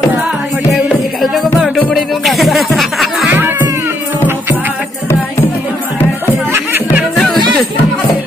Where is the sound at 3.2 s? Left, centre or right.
Right.